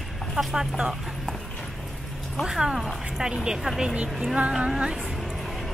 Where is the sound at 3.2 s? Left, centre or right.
Right.